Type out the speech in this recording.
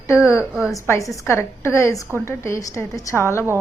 Spices కరెక్ట్గా వేసుకుంటే taste అయితే చాలా బాగుంటుంది.